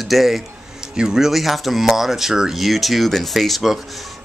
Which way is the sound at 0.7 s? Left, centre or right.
Centre.